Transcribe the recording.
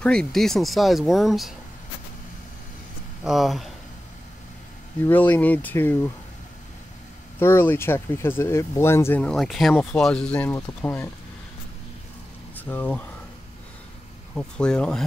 Pretty decent sized worms. You really need to thoroughly check because it blends in, it like camouflages in with the plant. So hopefully I don't